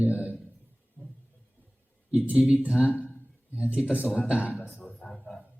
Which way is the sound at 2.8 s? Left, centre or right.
Left.